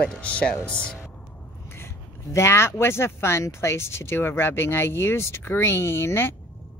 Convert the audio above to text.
It shows. That was a fun place to do a rubbing. I used green.